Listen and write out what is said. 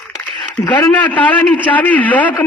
ઘરના તાળાની ચાવી લોક.